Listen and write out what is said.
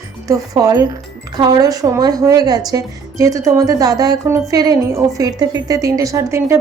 তো ফল খাওয়ারও সময় হয়ে গেছে, যেহেতু তোমাদের দাদা এখনও ফেরেনি, ও ফিরতে ফিরতে 3টে 3:30।